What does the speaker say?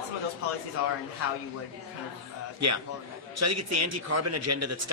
Some of those policies are and how you would kind of Yeah. So I think it's the anti-carbon agenda that's